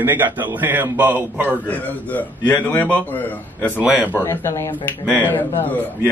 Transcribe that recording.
And they got the Lambo burger. Yeah, that was good. You had the Lambo? Oh, yeah. That's the lamb burger. That's the lamb burger. Man. Lambo. Yeah.